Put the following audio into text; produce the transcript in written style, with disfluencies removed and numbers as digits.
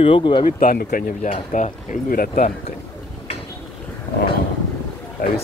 Ibihugu biba bitandukanye byata, ibihugu biratandukanye. Kabisa.